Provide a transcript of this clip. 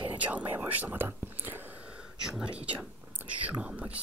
Beni çalmaya başlamadan şunları yiyeceğim. Şunu almak istiyorum.